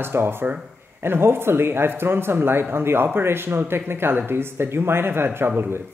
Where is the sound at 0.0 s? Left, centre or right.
Right.